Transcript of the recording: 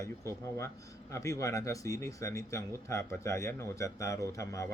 Dīghāyuko bhava. Abhivādanasīlissa niccaṃ vuḍḍhāpacāyino, cattāro dhammā.